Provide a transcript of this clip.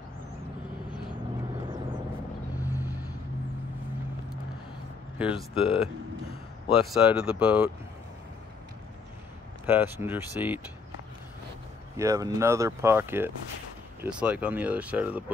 Here's the left side of the boat, passenger seat. You have another pocket, just like on the other side of the boat.